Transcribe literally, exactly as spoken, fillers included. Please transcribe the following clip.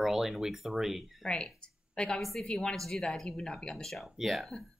In week three. Right. Like, obviously, if he wanted to do that, he would not be on the show. Yeah.